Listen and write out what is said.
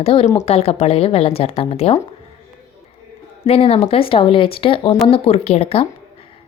ഒരു 3/4 കപ്പ് അളവിൽ വെള്ളം ചേർത്താൽ മതിയാവും. ഇതിനെ നമുക്ക് സ്റ്റൗവിൽ വെച്ചിട്ട് ഒന്ന് കുറുക്കിയെടുക്കാം.